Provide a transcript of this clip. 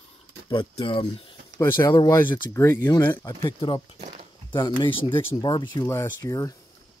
But I say otherwise, it's a great unit. I picked it up down at Mason-Dixon Barbecue last year.